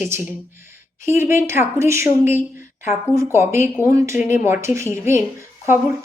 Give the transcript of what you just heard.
এসেছিলেন, ফিরবেন ঠাকুরের সঙ্গেই। ঠাকুর কবে কোন ট্রেনে মঠে ফিরবেন খবরটা।